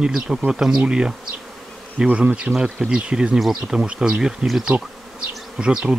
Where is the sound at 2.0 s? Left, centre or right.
Centre.